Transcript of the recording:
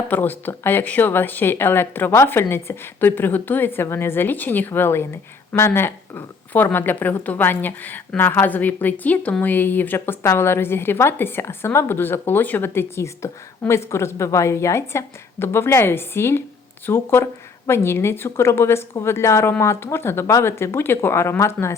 Просто. А якщо у вас ще й електровафельниця, то й приготуються вони за лічені хвилини. У мене форма для приготування на газовій плиті, тому я її вже поставила розігріватися, а сама буду заколочувати тісто. В миску розбиваю яйця, додаю сіль, цукор, ванільний цукор обов'язково для аромату, можна додати будь-яку ароматну.